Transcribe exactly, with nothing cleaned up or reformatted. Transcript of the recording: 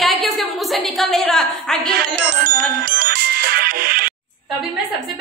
है कि उसके मुंह से निकल नहीं रहा हैप्पी रक्षाबंधन। तभी मैं सबसे।